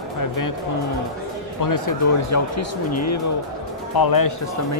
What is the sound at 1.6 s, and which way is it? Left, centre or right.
Speech, left.